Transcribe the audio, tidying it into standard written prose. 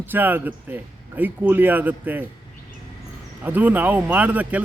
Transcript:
ಆಗುತ್ತೆ, ಕೈಕೂಲಿ ಆಗುತ್ತೆ. ಅದು ನಾವು ಮಾಡಿದ ಕೆಲಸ.